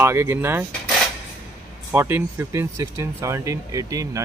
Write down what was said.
आगे गिनना है 14 15 16 17 18।